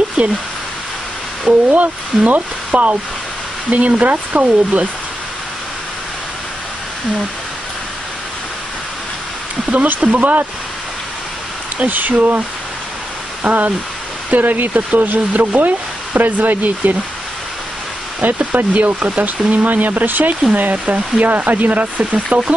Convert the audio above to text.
ООО «Нордпалп», Ленинградская область. Вот. Потому что бывает еще Терравита тоже с другой производитель. Это подделка, так что внимание обращайте на это. Я один раз с этим столкнулась.